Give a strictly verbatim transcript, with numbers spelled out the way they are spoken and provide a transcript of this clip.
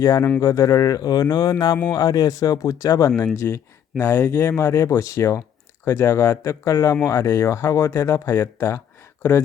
하는 그들을 어느 나무 아래서 붙잡았는지 나에게 말해 보시오. 그자가 떡갈나무 아래요 하고 대답하였다. 그러자.